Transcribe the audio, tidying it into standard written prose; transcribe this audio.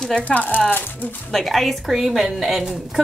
These are like ice cream and